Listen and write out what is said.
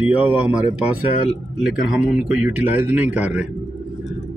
दिया हुआ हमारे पास है, लेकिन हम उनको यूटिलाइज़ नहीं कर रहे।